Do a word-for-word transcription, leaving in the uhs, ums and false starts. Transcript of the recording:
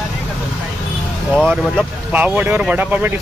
और मतलब पाव वड़े और वड़ा पाव में।